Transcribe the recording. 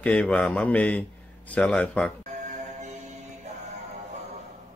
Và Mami sẽ lại Phật.